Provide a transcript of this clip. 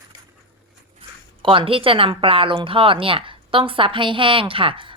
ก่อนที่จะนำปลาลงทอดเนี่ยต้องซับให้แห้งค่ะ